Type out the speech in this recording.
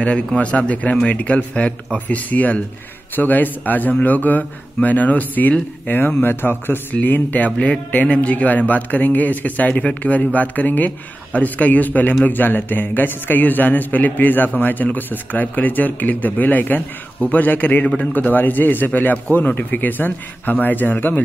रवि कुमार साहब देख रहे हैं medical fact official. So guys, आज हम लोग मेनानोसिल एवं मेथॉक्सोसिलिन टैबलेट 10 mg के बारे में बात करेंगे, इसके साइड इफेक्ट के बारे में बात करेंगे और इसका यूज़ पहले हम लोग जान लेते हैं। गाइस, इसका यूज़ जानने से पहले प्लीज़ आप हमारे चैनल को सब्सक्राइब कर लीजिए और click the bell icon, ऊपर जाकर रेड बटन को दबा लीजिए, इससे पहले आपको नोटिफिकेशन हमारे चैनल का मिल।